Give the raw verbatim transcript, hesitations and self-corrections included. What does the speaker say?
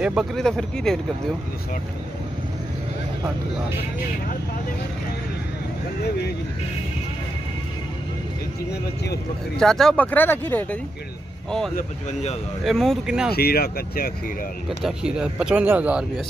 ये बकरी का फिर की रेट करते हो? सट्ठ। सट्ठ हज़ार। चाचा, वो बकरे का की रेट है जी? ओ पचवंजा हज़ार। ये मुंह तो किन्ना? खीरा, कच्चा खीरा। कच्चा खीरा, पचवंजा हज़ार रुपया।